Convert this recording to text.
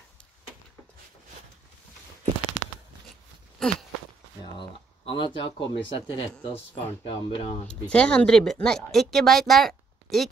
Ja da. Han har kommet seg til rette hos faren til Amber. Se, han driver. Nei, ikke beit der.